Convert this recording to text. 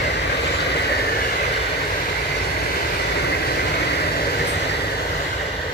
(no speech)